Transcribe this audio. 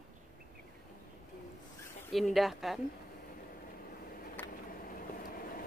Indah kan?